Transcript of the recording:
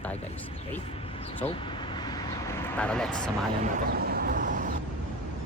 Tayo guys. Okay? So, tara let's, samahan niyo na ako.